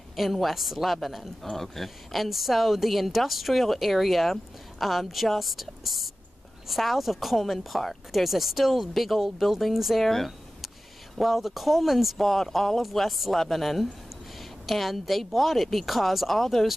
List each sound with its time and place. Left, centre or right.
0.1 s a woman's voice: centre